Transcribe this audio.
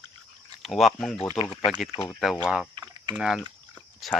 Wakming bodolgipa gitko gita wakna.